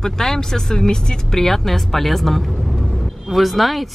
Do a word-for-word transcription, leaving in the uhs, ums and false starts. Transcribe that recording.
Пытаемся совместить приятное с полезным. Вы знаете,